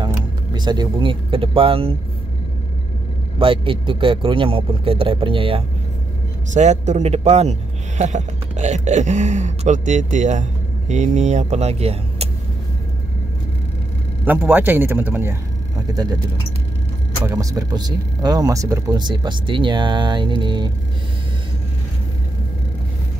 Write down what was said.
Bisa dihubungi ke depan, baik itu ke krunya maupun ke drivernya ya. Saya turun di depan. Seperti itu ya. Ini apa lagi ya? Lampu baca ini teman-teman ya. Nah, kita lihat dulu apakah masih berfungsi. Oh, masih berfungsi pastinya. Ini nih.